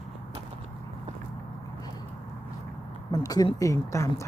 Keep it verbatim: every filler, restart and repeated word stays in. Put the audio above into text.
มันขึ้นเองตาม